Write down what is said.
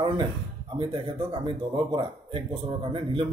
কাৰণে আমি তেখেতক আমি দলৰ পৰা 1 বছৰৰ কাৰণে নিলম্বিত।